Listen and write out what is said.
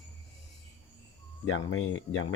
ยังไม่